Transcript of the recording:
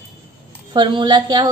Formula क्या हो?